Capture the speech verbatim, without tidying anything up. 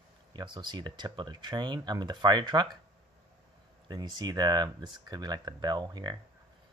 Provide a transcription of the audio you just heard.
You also see the tip of the train, I mean the fire truck. Then you see the, this could be like the bell here.